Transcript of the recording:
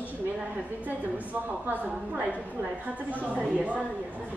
没来，海飞再怎么说好话什么不来就不来，他这个性格也是。